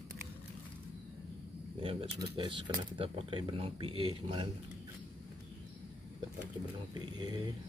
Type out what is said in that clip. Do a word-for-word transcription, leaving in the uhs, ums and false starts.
Ini agak sulit guys, karena kita pakai benang P A kemarin. Kita pakai benang P A.